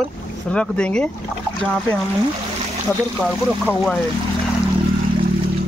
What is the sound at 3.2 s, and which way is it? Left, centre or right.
Speech, centre.